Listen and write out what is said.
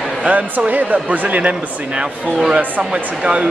So we're here at the Brazilian Embassy now for somewhere to go.